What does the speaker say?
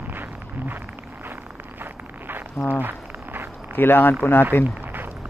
Kailangan po natin.